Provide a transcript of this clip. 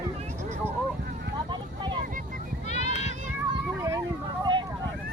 Babalik pa yan.